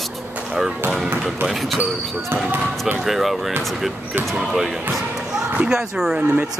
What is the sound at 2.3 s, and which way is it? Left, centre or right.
Speech, right.